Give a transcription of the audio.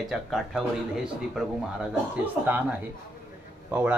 काठावरील हे श्री प्रभू महाराजांचे स्थान आहे. पवळा.